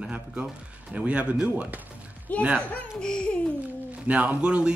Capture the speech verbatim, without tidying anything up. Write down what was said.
And a half ago, and we have a new one. Yes. Now, now I'm gonna leave.